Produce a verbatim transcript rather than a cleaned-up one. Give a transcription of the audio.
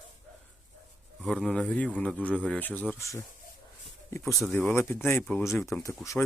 Гарно нагрів, вона дуже гаряча зараз ще. І посадив, але під неї положив там таку шайбу.